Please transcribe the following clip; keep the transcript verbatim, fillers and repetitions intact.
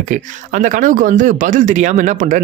இருக்கு. அந்த கனவுக்கு வந்து பதில் தெரியாமல் என்ன பண்ணுறாரு?